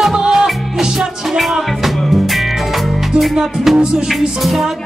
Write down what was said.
Et Chatila, de Naplouse jusqu'à